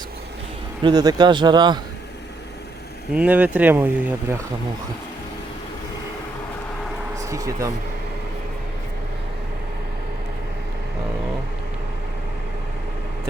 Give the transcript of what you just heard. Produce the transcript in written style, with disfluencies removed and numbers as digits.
Люди, така жара. Не витримую я, бляха-муха. Скільки там? А ну.